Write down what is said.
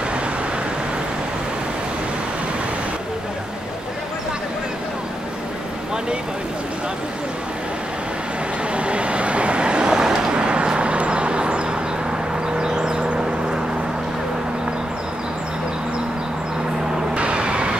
My neighbour only said.